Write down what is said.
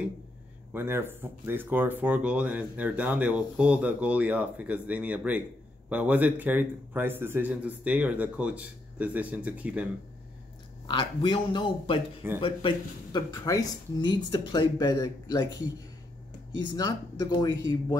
When they score 4 goals and they're down, they will pull the goalie off because they need a break. But was it Carey Price's decision to stay or the coach decision to keep him? We don't know, but Price needs to play better. Like he's not the goalie he was.